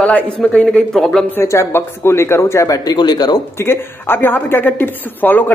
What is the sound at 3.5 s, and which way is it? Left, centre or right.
Speech, left.